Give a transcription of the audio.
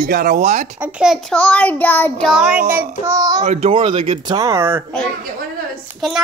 You got a what? A guitar, the Dora guitar. Oh, Dora the guitar. All right, get one of those. Can